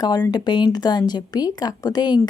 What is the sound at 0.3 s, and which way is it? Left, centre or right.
Speech, left.